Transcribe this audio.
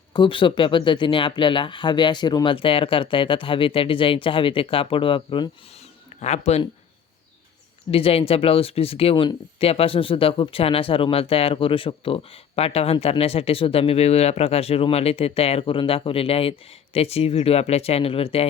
खूप सोप्या पद्धतीने आपल्याला हवे असे रुमाल तयार करता येतात. हवे त्या डिझाईनच्या हवे ते कापड वापरून आपण डिझाईनचा ब्लाऊज पीस घेऊन त्यापासून सुद्धा खूप छान असा रुमाल तयार करू शकतो. पाटा अंथरण्यासाठी सुद्धा मी वेगवेगळ्या प्रकारचे रुमाल इथे तयार करून दाखवलेले आहेत. त्याची व्हिडिओ आपल्या चॅनलवरती आहे.